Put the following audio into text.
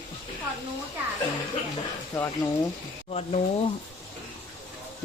ทอดหนูจ้ะ ทอดหนู ทอดหนู